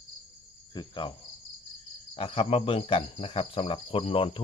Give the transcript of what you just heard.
คือเก่า อ่ะครับมาเบิ่งกันนะครับสำหรับคนนอน